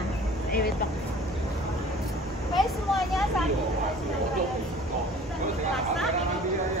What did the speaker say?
Hai semuanya, saat ini saya sedang berada di Plaza. Ini.